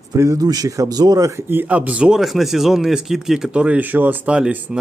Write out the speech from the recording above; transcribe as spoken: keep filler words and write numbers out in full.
В предыдущих обзорах и обзорах на сезонные скидки, которые еще остались.